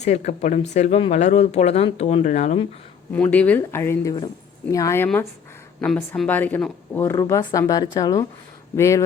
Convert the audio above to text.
சேர்க்கப்படும் செல்வம் வளருவது போல தான் தோன்றினாலும் முடிவில் அழிந்துவிடும். நியாயமாக நம்ம சம்பாதிக்கணும். ஒரு ரூபா சம்பாதிச்சாலும் வேர்வை.